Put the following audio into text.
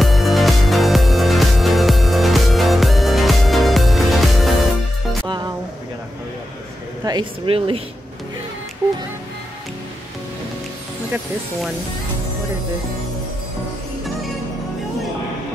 Wow. We gotta hurry up. That is really... Whew. Look at this one. What is this?